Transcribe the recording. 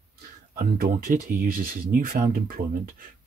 Undaunted, he uses his newfound employment